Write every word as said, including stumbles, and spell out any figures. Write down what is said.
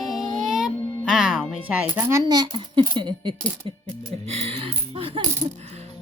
บอ้าว ไม่ใช่ซะงั้นเนี่ย